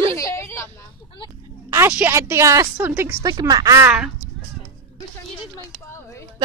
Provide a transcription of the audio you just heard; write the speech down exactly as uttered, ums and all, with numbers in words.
Ah shit, I think I have something stuck in my eye.